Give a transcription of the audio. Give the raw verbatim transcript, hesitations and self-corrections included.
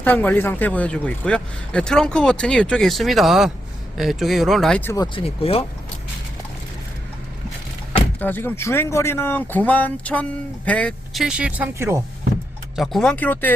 깨끗한 관리 상태 보여주고 있고요. 예, 트렁크 버튼이 이쪽에 있습니다. 예, 이쪽에 이런 라이트 버튼 있고요. 자, 지금 주행거리는 구만 천백칠십삼 킬로미터. 자, 구만 킬로미터대.